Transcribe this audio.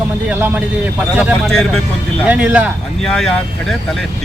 ಮಂದಿ ಎಲ್ಲ ಮಾಡಿದೀವಿ. ಅವರೆಲ್ಲ ಪರಿಚಯ ಇರಬೇಕು ಅಂತಿಲ್ಲ. ಏನಿಲ್ಲ. ಅನ್ಯಾಯ ಆದ ಕಡೆ ತಲೆ ಎತ್ತಿ.